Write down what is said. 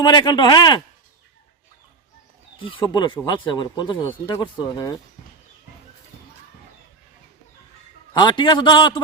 তোমার অ্যাকাউন্ট। হ্যাঁ, কি সব বলো, সব ভালছে আমার 50,000 চিন্তা করছো? হ্যাঁ হ্যাঁ, ঠিক আছে, দাও। তোমার।